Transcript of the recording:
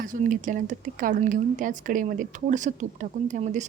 भाजून घेतल्यानंतर ते काढून घेऊन त्याच कढईमध्ये थोडंसं तूप टाकून त्यामध्ये.